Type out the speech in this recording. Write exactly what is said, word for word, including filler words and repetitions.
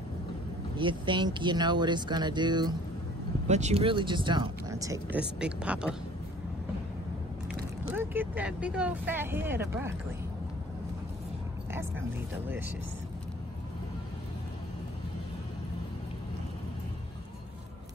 You think you know what it's gonna do, but you really just don't. I'm gonna take this big papa. Look at that big old fat head of broccoli. That's gonna be delicious.